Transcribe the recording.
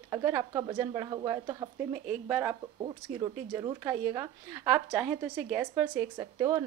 अगर आपका वजन बढ़ा हुआ है तो हफ्ते में एक बार आप ओट्स की रोटी ज़रूर खाइएगा। आप चाहें तो इसे गैस पर सेक सकते हो।